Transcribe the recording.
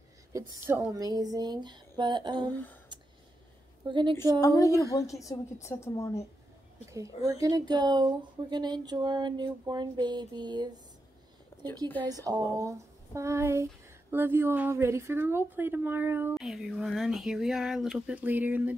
It's so amazing. But we're gonna go. I'm gonna get a blanket so we could set them on it. Okay, we're gonna go. We're gonna enjoy our newborn babies. Thank you guys all. Bye. Love you all. Ready for the role play tomorrow. Hi everyone. Here we are a little bit later in the